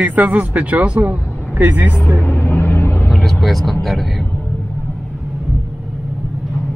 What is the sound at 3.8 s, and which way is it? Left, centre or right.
Speech, centre.